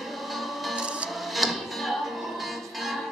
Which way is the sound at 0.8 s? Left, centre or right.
Centre.